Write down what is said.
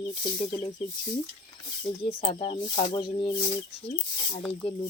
খেলতে চলে এসেছি। এই যে সাদা আমি কাগজ নিয়ে নিয়েছি, আর এই যে।